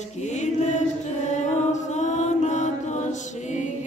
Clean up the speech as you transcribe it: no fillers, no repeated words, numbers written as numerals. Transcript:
Σκύλευτε ο θάνατος.